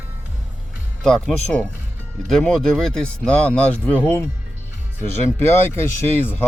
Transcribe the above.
Так, ну що, йдемо дивитись на наш двигун. Це ж MPI ще й з